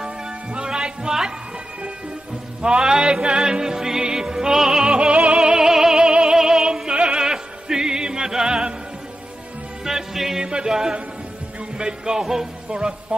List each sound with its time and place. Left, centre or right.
0.5 s music: right
2.6 s music: right
5.1 s music: right
5.4 s music: centre
9.8 s music: centre
10.5 s speech: centre